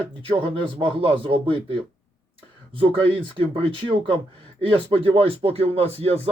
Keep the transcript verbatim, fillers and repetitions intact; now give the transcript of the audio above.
Нічого не змогла зробити з українським причілком. І я сподіваюся, поки у нас є.